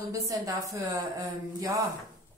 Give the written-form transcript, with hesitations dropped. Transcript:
So ein bisschen dafür, ja,